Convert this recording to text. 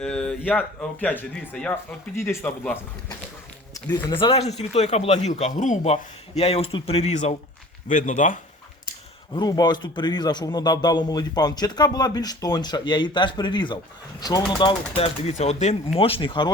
Я, опять же, дивіться, я, от підійди сюди, будь ласка. Дивіться, незалежності від того, яка була гілка, груба, я її ось тут прирізав. Видно, да? Груба ось тут прирізав, що воно дало молоді пагони. Чи така була більш тонша, я її теж прирізав. Що воно дало? Теж, дивіться, один мощний, хороший.